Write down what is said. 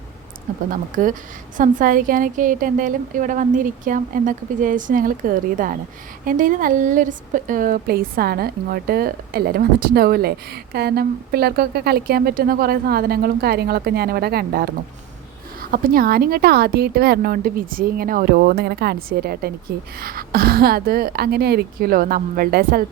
അപ്പോൾ നമുക്ക് സംസാരിക്കാനൊക്കെ ആയിട്ട് എന്തായാലും ഇവിടെ വന്നിരിക്കാം എന്നൊക്കെ വിചാരിച്ച് ഞങ്ങൾ കയറിയതാണ്. എന്തായാലും നല്ലൊരു പ്ലേസാണ്. ഇങ്ങോട്ട് എല്ലാവരും വന്നിട്ടുണ്ടാവുമല്ലേ, കാരണം പിള്ളേർക്കൊക്കെ കളിക്കാൻ പറ്റുന്ന കുറേ സാധനങ്ങളും കാര്യങ്ങളൊക്കെ ഞാനിവിടെ കണ്ടായിരുന്നു. അപ്പോൾ ഞാനിങ്ങോട്ട് ആദ്യമായിട്ട് വരണോണ്ട് വിജയ് ഇങ്ങനെ ഓരോന്നിങ്ങനെ കാണിച്ചു തരാം കേട്ടോ എനിക്ക്. അത് അങ്ങനെ ആയിരിക്കുമല്ലോ നമ്മളുടെ സ്ഥലത്ത്.